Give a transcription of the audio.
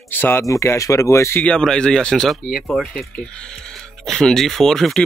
साथ में cash work हुआ। इसकी क्या प्राइस है यासिन साहब? ये 450। जी 450।